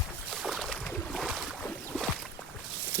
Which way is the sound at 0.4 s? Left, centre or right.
Centre.